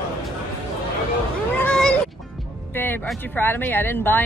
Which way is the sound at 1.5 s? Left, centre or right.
Centre.